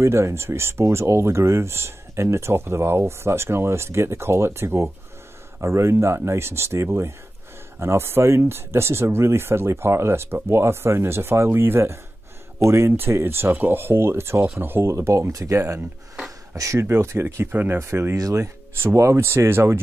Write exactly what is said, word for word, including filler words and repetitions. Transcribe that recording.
Down so we expose all the grooves in the top of the valve. That's going to allow us to get the collet to go around that nice and stably. And I've found, this is a really fiddly part of this, but what I've found is if I leave it orientated so I've got a hole at the top and a hole at the bottom to get in, I should be able to get the keeper in there fairly easily. So what I would say is I would